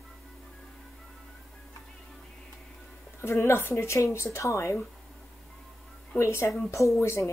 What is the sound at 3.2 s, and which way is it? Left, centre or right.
Speech, left.